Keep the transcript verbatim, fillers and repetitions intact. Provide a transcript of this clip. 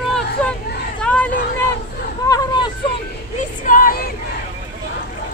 Olsun zalimler, kahrolsun İsrail.